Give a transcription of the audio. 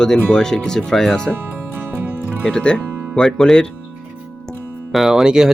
দিন বয়সের কিছু ফ্রাই আছে। এটাতে হোয়াইট মলির অনেকে।